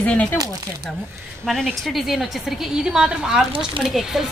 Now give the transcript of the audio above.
Design అయితే watch చేద్దాము. మన నెక్స్ట్ డిజైన్ వచ్చేసరికి ఇది మాత్రం ఆల్మోస్ట్ మనకి ఎక్సెల్.